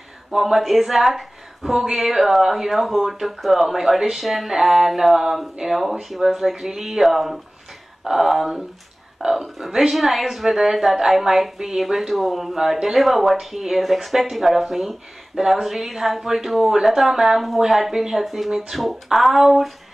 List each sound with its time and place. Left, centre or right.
0.3 s speech: centre